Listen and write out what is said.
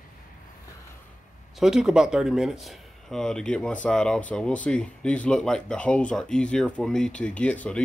So it took about 30 minutes to get one side off. So we'll see. These look like the holes are easier for me to get. So